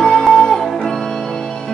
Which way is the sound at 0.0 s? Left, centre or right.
Centre.